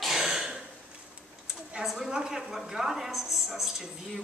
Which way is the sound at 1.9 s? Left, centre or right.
Centre.